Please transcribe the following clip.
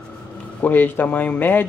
Correia de tamanho médio.